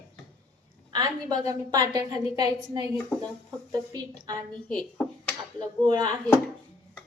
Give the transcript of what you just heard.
आणि बघा, मी पाट्याखाली काहीच नाही घेतलं, फक्त पीठ आणि हे आपला गोळा आहे.